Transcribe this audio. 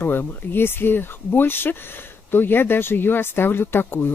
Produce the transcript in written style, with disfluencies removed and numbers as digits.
Если больше, то я даже ее оставлю такую.